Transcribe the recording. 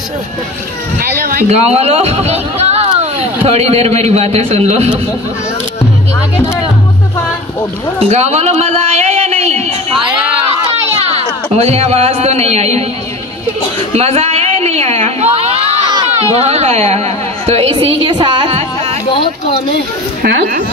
गांव वालों थोड़ी देर मेरी बातें सुन लो। गांव वालों मजा आया या नहीं? आया। मुझे आवाज तो नहीं आई। मजा आया या नहीं आया? बहुत आया। तो इसी के साथ बहुत कौन है? हाँ?